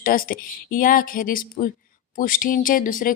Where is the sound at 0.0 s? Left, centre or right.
Left.